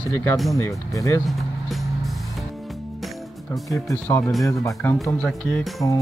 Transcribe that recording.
Ligado no neutro, beleza? Então ok, pessoal, beleza? Bacana. Estamos aqui com